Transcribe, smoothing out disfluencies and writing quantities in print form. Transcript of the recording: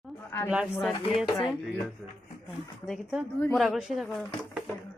Glass set দিয়েছে। ঠিক আছে। হ্যাঁ, দেখি তো মোড়াগুলো সিধা করো।